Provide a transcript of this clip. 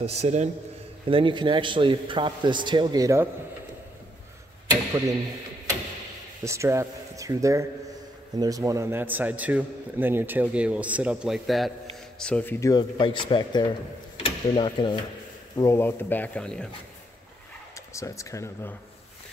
To sit in. And then you can actually prop this tailgate up by putting the strap through there, and there's one on that side too, and then your tailgate will sit up like that. So if you do have bikes back there, they're not going to roll out the back on you. So that's kind of a